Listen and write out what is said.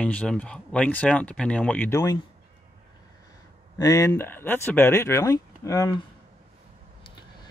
Change the lengths out depending on what you're doing. And that's about it really.